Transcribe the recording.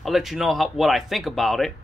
I'll let you know what I think about it.